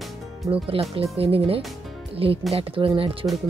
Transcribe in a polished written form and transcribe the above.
Blue colour acrylic paint ഇങ്ങനെ ലീഫിന്റെ അറ്റത്തൂടെ ഇങ്ങനെ അടിച്ചു കൊടുക്കുന്നു.